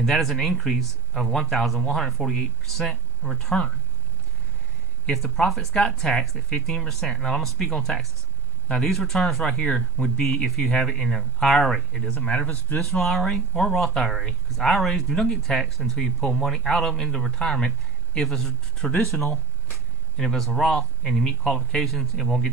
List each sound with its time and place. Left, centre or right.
0.0 s speech: centre
5.1 s speech: centre
9.6 s speech: centre
10.2 s speech: centre
20.2 s speech: centre